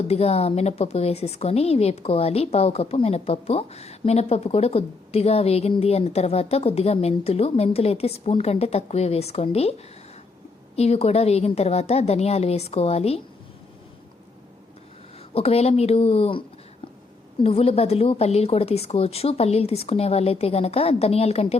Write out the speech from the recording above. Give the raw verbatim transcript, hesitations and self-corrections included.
కొద్దిగా మినప్పప్పు వేసేసుకొని వేపుకోవాలి. పావు కప్పు మినప్పప్పు. మినప్పప్పు కూడా కొద్దిగా వేగింది అన్న తర్వాత కొద్దిగా మెంతులు, మెంతులు అయితే స్పూన్ కంటే తక్కువే వేసుకోండి. ఇవి కూడా వేగిన తర్వాత ధనియాలు వేసుకోవాలి. ఒకవేళ మీరు నువ్వుల బదులు పల్లీలు కూడా తీసుకోవచ్చు. పల్లీలు తీసుకునే వాళ్ళైతే కనుక ధనియాల కంటే